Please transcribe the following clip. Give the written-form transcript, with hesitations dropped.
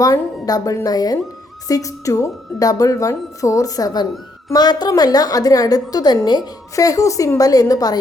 199621147. മാത്രമല്ല അതിനടുത്തു തന്നെ ഫെഹു സിമ്പൽ എന്ന് പറയുന്ന.